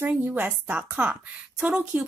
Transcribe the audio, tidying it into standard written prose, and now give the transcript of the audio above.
EucerinUS.com. Total